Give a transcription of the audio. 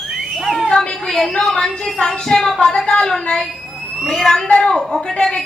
ఇంకా మీకు ఎన్నో మంచి సంక్షేమ పథకాలు ఉన్నాయి. మీరందరూ ఒకటే.